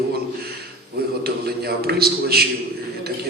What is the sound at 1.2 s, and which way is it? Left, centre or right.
A man's voice, right.